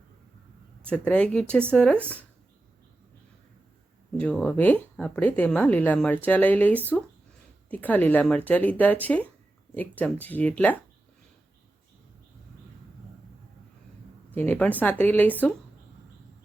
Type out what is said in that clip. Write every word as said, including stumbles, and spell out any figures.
સતરાઈ ગયું છે સરસ. જો, હવે આપણે તેમાં લીલા મરચાં લઈ લઈશું. તીખા લીલા મરચાં લીધા છે એક ચમચી જેટલા, જેને પણ સાંતરી લઈશું.